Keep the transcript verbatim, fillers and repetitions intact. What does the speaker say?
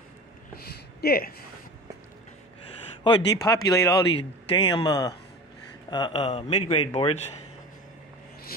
Yeah. Or depopulate all these damn uh, uh, uh, mid-grade boards.